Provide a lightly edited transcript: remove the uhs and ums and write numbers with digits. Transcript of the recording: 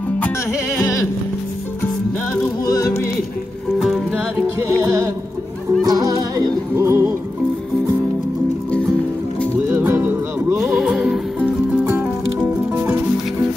My head, not a worry, not a care. I am home wherever I roam.